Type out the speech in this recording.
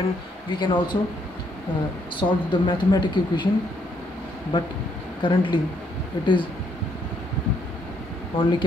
We can also solve the mathematical equation, but currently it is only.